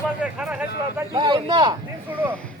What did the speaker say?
না।